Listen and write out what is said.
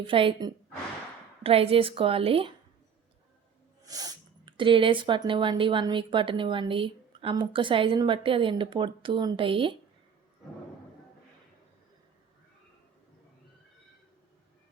Dry చేసుకోవాలి. 3 days పట్టనివ్వండి, 1 week పట్టనివ్వండి, ఆ ముక్క సైజుని బట్టి అది ఎండిపోతూ ఉంటాయి.